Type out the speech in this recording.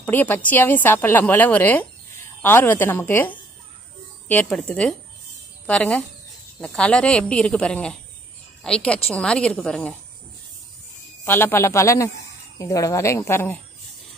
அப்படியே பச்சையாகவே சாப்பிட்லாம் போல் ஒரு ஆர்வத்தை நமக்கு ஏற்படுத்துது. பாருங்கள், இந்த கலரே எப்படி இருக்குது பாருங்கள், ஐ கேட்சிங் மாதிரி இருக்குது பாருங்கள். பல பல பலன்னு இதோட வகை பாருங்கள்.